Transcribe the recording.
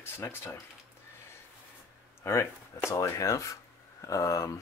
Next time. All right, that's all I have.